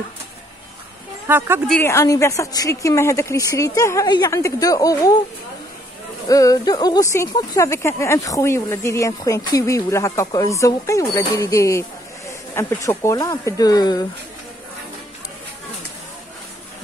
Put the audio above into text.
هكاك ديري anniversaire تشري كيما هذاك اللي شريته، هي عندك 2 اورو، 2 اورو 50 avec un fruit، ولا ديري un fruit، un kiwi ولا هكاك زوقي، ولا ديري un peu de chocolat، un peu de.